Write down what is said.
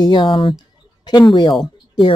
Pinwheel.